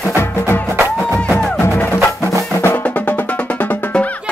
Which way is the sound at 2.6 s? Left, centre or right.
Left.